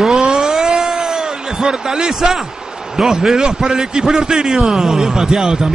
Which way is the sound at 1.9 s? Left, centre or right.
Centre.